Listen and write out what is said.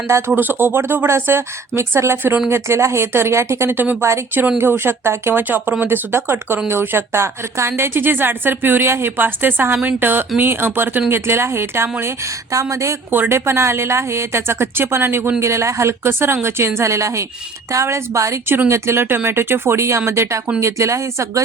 कांदा थोडंसं ओबडधोबड असं मिक्सरला फिरून घेतलेलं आहे. तर या ठिकाणी तुम्ही बारीक चिरून घेऊ शकता किंवा चॉपरमध्ये सुद्धा कट करून घेऊ शकता. तर कांद्याची जी जाडसर प्युरी आहे 5 ते 6 मिनिटं मी परतून घेतलेला आहे. त्यामुळे त्यामध्ये कोरडेपणा आलेला आहे, त्याचा कच्चेपणा निघून गेलेला आहे, हलकसं रंग चेंज झालेला आहे. त्यावेळेस बारीक चिरून घेतलेलं टोमॅटोचे फोडी यामध्ये टाकून घेतलेलं आहे. सगळं.